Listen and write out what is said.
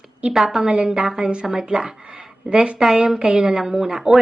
Ipapangalandakan sa madla. This time, kayo na lang muna. Or